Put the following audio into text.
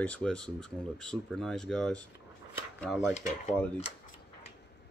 Sweatsuit. It's gonna look super nice, guys. And I like that quality.